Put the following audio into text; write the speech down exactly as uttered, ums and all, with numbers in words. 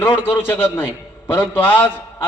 Road करू शकत नाही, परंतु आज.